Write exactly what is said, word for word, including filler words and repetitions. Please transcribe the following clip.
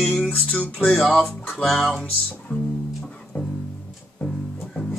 To play off clowns.